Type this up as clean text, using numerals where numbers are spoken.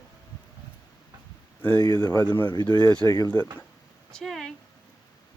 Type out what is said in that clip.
İyi gidi Fadime, videoya çekildi. Çek.